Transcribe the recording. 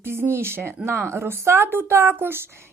Пізніше на розсаду також.